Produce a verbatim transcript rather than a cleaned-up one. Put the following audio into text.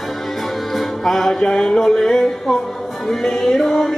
Allá en lo lejos miro.